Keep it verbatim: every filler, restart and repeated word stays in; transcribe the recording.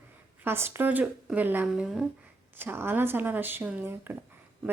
First రోజు వెళ్ళాము మేము. చాలా చాలా రష్ ఉంది అక్కడ.